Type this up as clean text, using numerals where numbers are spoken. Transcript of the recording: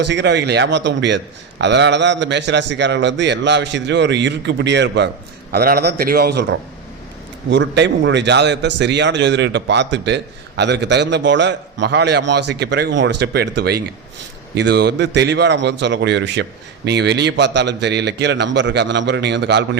சீக்கிரம் அவங்களை ஏமாற்ற முடியாது. அதனால தான் அந்த மேஷராசிக்காரர்கள் வந்து எல்லா விஷயத்துலையும் ஒரு இருக்குப்படியாக இருப்பாங்க. அதனால தான் தெளிவாகவும் சொல்கிறோம், ஒரு டைம் உங்களுடைய ஜாதகத்தை சரியான ஜோதிடர்கிட்ட பார்த்துட்டு அதற்கு தகுந்த போல் மகாலய அமாவாசைக்கு பிறகு உங்களோட ஸ்டெப்பை எடுத்து வைங்க. இது வந்து தெளிவாக நம்ம வந்து சொல்லக்கூடிய ஒரு விஷயம். நீங்கள் வெளியே பார்த்தாலும் சரி, இல்லை கீழே நம்பர் இருக்குது, அந்த நம்பருக்கு நீங்கள் வந்து கால் பண்ணி.